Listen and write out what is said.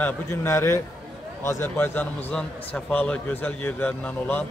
Bu günləri Azərbaycanımızın səfalı, gözəl yerlərindən olan